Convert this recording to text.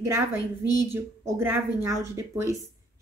Grava em vídeo ou grava em áudio depois.